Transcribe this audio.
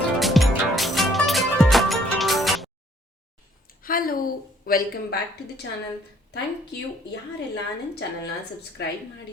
Hello, welcome back to the channel. Thank you ಯಾರೆಲ್ಲ ನನ್ನ ಚಾನಲ್ನ ಸಬ್ಸ್ಕ್ರೈಬ್ ಮಾಡಿ.